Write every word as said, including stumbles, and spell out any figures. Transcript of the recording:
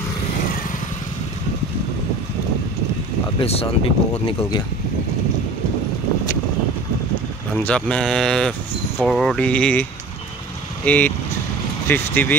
अभी सन भी बहुत निकल गया। पंजाब में forty eight fifty भी।